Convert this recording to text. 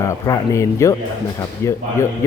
พระเนนเยอะนะครับ เยอะเยอะเย